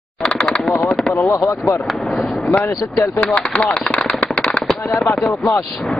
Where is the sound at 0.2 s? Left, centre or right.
Centre.